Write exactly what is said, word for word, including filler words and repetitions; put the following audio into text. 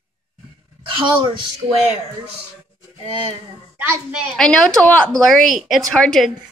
Color squares. Yeah. That's I know it's a lot blurry. It's hard to.